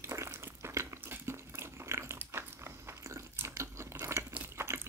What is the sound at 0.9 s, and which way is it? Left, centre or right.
Dog, right.